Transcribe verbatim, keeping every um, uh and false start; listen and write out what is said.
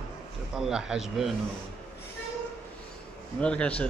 يطلع حجبانه. مالك.